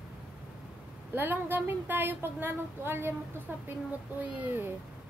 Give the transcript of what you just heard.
Lalanggamin tayo pag nanong tuwalya mo to sa pin mo to eh.